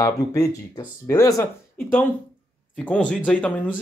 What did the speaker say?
WP Dicas, beleza? Então, ficou uns vídeos aí também nos